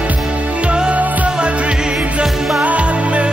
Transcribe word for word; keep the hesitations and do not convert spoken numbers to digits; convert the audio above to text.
Those are my dreams and my